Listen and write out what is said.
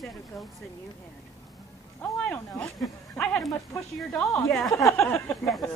Set of goats than you had. Oh, I don't know. I had a much pushier dog. Yeah.